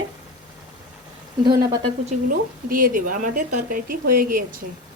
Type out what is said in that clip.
ধনে পাতা কুচিগুলো দিয়ে দেবো। আমাদের তরকারিটি হয়ে গিয়েছে।